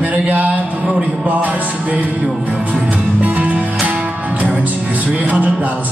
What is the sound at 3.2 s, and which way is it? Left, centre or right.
Music, right.